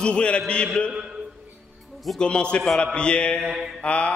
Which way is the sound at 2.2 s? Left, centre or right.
Centre.